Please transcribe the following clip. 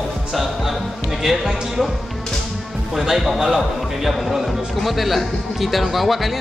O sea, me quedé tranquilo por estar mi papá al lado, que no quería ponerlo nervioso. ¿Cómo te la quitaron? ¿Con agua caliente?